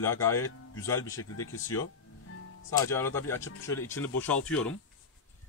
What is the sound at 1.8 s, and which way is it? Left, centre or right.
Music, left.